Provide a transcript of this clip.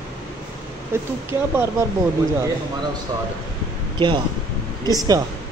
भाई तू क्या बार बार बोल जा रहा है? हमारा उस्ताद है। क्या? किसका?